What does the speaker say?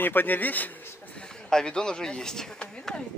Не поднялись, а видон уже есть.